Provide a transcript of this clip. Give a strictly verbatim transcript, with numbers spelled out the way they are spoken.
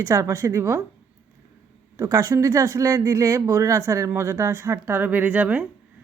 চারপাশে দিব। তো কাসুন্দিটা আসলে দিলে বড়ির আচারের মজাটা, স্বাদটা আরও বেড়ে যাবে।